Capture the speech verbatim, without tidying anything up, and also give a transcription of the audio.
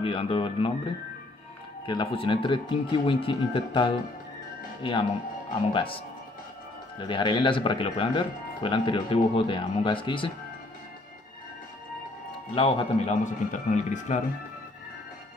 Olvidando el nombre, que es la fusión entre Tinky Winky infectado y Among, Among Us. Les dejaré el enlace para que lo puedan ver. Fue el anterior dibujo de Among Us que hice. La hoja también la vamos a pintar con el gris claro.